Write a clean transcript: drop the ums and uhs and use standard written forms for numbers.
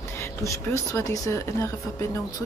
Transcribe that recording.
Du spürst zwar diese innere Verbindung zu